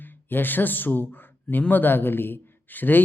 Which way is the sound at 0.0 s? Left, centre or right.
Left.